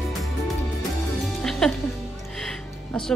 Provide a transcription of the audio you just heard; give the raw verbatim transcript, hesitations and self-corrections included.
Mas.